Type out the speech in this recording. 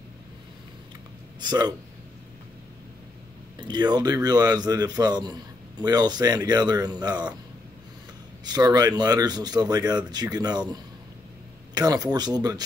So, y'all do realize that if we all stand together and start writing letters and stuff like that, that you can kind of force a little bit of